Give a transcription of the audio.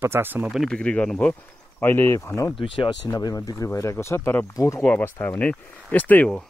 50सम्म पनि बिक्री गर्नुभयो। अहिले भनौँ 280-90मा बिक्री भइरहेको छ। तर बोटको अवस्था भने यस्तै हो।